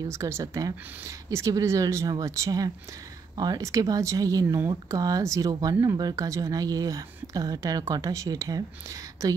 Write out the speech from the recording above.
Use कर सकते हैं। इसके भी रिज़ल्ट जो हैं वो अच्छे हैं। और इसके बाद जो है ये नोट का 01 नंबर का जो है ना ये टेराकोटा शेड है। तो।